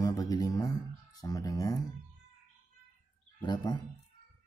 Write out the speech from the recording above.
5 bagi 5 sama dengan berapa?